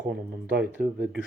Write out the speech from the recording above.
Konumundaydı ve düştü.